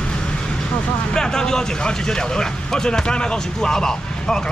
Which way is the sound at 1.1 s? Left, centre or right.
Centre.